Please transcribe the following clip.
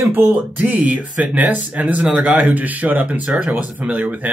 Simple D Fitness, and this is another guy who just showed up in search. I wasn't familiar with him.